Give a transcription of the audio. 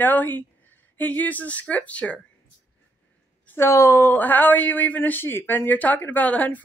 He uses scripture. So how are you even a sheep? And you're talking about